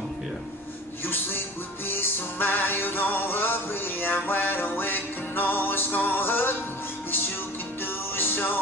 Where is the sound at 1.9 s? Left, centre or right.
Left.